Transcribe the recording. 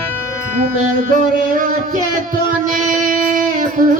ঘুমের ঘরে চেতনে।